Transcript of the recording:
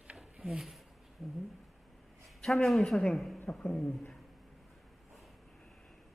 네. 차명희 선생 작품입니다.